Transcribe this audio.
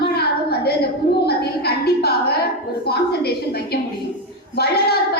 நம்மளாலும் வந்து இந்த புருவ மத்தியில் கண்டிப்பாக ஒரு கான்சன்ட்ரேஷன் வைக்க முடியும். வள்ளலார்.